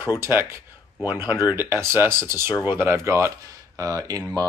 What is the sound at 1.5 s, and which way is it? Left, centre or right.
Speech, right.